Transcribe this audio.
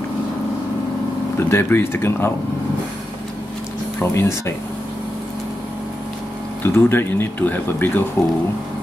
The debris is taken out from inside. To do that, you need to have a bigger hole.